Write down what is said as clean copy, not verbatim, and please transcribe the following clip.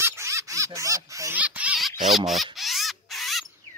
Isso é macho, isso aí? É o macho.